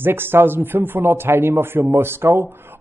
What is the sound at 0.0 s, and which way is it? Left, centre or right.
Speech, right.